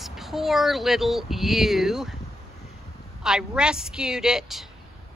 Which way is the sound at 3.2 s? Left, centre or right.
Centre.